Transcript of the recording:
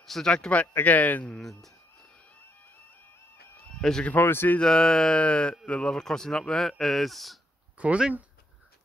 It's the Jacobite again. As you can probably see, the level crossing up there is closing.